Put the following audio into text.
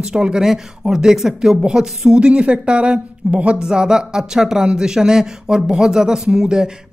Install करें और देख सकते हो बहुत सूदिंग इफेक्ट आ रहा है, बहुत ज़्यादा अच्छा ट्रांजिशन है और बहुत ज़्यादा स्मूथ है।